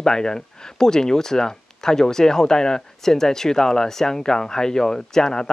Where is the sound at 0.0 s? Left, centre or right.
Left.